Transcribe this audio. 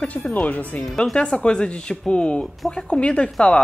Nunca tive nojo, assim. Eu não tenho essa coisa de, tipo, porque a comida que tá lá.